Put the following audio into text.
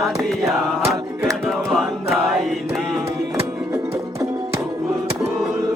দিয়া হাত কেন বান্ধাইলি? বকুল ফুল।